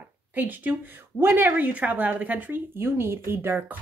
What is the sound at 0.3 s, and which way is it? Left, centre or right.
A woman's voice, right.